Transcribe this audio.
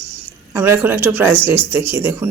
আমরা এখন একটা প্রাইস লিস্ট দেখি। দেখুন।